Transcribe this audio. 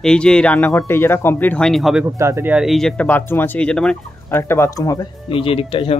এই যে এই রান্নাঘরটা, এই যেটা কমপ্লিট হয়নি, হবে খুব তাড়াতাড়ি। আর এই যে একটা বাথরুম আছে, এই যেটা মানে আর একটা বাথরুম হবে, এই যে এদিকটা।